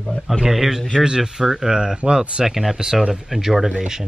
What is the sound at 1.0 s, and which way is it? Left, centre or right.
Speech, right.